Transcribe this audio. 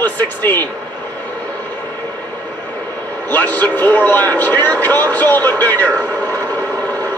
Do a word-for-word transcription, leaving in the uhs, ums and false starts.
sixteen. Less than four laps. Here comes Allmendinger.